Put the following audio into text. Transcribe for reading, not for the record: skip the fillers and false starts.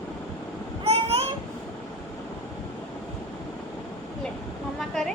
લે, મમ્મા કરે.